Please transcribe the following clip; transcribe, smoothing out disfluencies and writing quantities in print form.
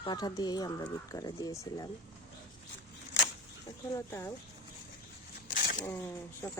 পাঠা দিয়েই আমরা বিট করে দিয়েছিলাম। এখনও তাও সকাল।